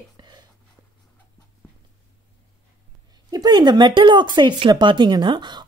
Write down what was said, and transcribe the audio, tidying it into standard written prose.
இப்போ இந்த மெட்டல் ஆக்சைட்ஸில் பார்த்தீங்கன்னா